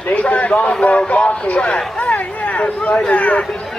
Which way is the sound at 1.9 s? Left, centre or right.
Left.